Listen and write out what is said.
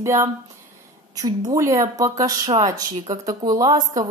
Чуть более покошачьи, как такой ласковый.